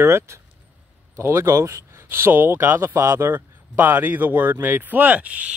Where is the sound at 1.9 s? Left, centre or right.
Right.